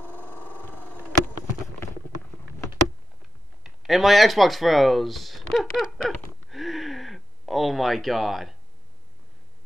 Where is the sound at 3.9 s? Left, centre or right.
Centre.